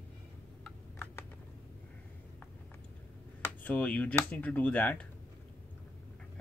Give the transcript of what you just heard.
So you just need to do that.